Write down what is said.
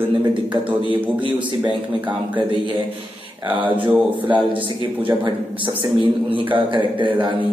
ढूंढने में दिक्कत हो रही है, वो भी उसी बैंक में काम कर रही है। जो फिलहाल जैसे कि पूजा भट्ट सबसे मेन उन्हीं का कैरेक्टर है रानी।